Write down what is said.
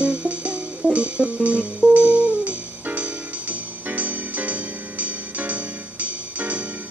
(no speech)